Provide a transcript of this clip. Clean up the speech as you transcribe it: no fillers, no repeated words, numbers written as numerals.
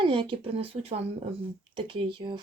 Які принесуть вам такий.